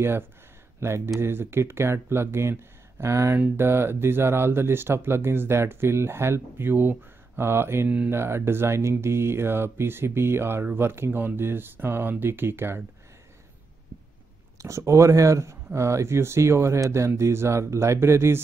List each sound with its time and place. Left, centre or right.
0.7 s speech: right
14.6 s speech: right